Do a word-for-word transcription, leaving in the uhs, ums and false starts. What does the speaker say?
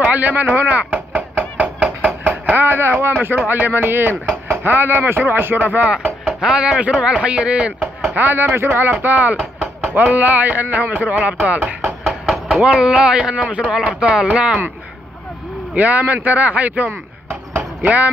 اليمن هنا. هذا هو مشروع اليمنيين، هذا مشروع الشرفاء، هذا مشروع الخيرين، هذا مشروع الأبطال. والله أنه مشروع الأبطال، والله أنه مشروع الأبطال. نعم، يا من تراحيتم، يا.